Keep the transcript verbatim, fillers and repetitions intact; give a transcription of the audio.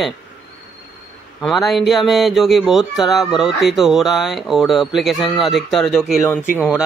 हमारा इंडिया में जो कि बहुत सारा बढ़ोतरी तो हो रहा है और एप्लीकेशन अधिकतर जो कि लॉन्चिंग हो रहा है।